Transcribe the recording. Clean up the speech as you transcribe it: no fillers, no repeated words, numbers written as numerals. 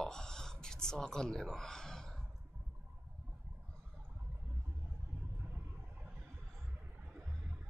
ケツわかんねえな。